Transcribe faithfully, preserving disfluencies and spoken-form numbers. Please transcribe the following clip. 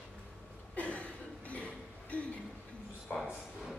Suspense.